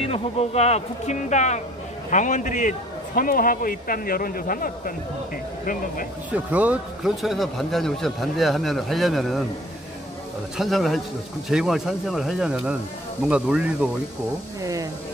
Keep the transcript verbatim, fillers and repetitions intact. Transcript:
후보가 국힘당 당원들이 선호하고 있다는 여론조사는 어떤 네, 그런 건가요? 글쎄요, 그런, 그런 차원에서 반대하냐고 했지만 반대하면, 하려면은, 어, 찬성을 할, 제이공화국 찬성을 하려면은 뭔가 논리도 있고, 네.